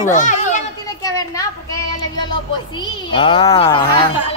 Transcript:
No, ahí ya no tiene que ver nada porque ella le vio los pues sí. Ah.